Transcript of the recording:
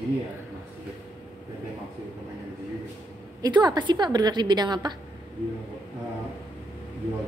Ini ya masih PT Maxi Utama Energi juga. Itu apa sih Pak, bergerak di bidang apa? Jual.